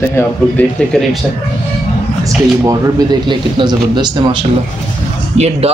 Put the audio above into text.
हैं, आप लोग देख लें करीब से। इसका ये बॉर्डर भी देख लें कितना ज़बरदस्त है माशाल्लाह। ये।